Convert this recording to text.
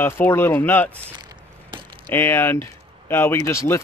Four little nuts, and we can just lift